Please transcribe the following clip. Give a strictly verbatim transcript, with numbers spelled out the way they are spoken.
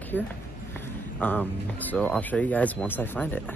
Here. Um, so I'll show you guys once I find it.